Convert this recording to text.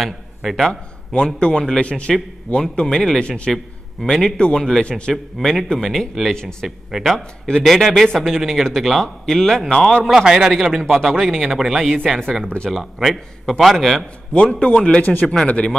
ரைட்டா? One to one relationship, one to many relationship, many to one relationship, many to many relationship, ரைட்டா? இது database அப்படின்னு சொல்லி நீங்க எடுத்துக்கலாம். இல்ல நார்மலா ஹைரார்கிக்கல் அப்படின்னு பார்த்தா கூட நீங்க என்ன பண்ணிடலாம், ஈஸியா ஆன்சர் கண்டுபிடிச்சிடலாம், ரைட்? இப்போ பாருங்க, one to one ரிலேஷன்ஷிப்னா என்ன தெரியுமா?